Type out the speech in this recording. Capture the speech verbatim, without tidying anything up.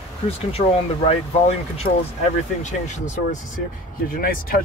Cruise control on the right, volume controls, everything changed to the sources here. Here's your nice touch.